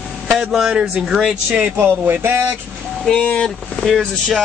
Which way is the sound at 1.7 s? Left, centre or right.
Right.